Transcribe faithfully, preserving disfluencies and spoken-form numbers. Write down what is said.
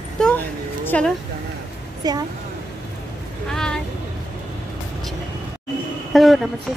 तो चलो से हाय। हाय। हेलो, नमस्ते।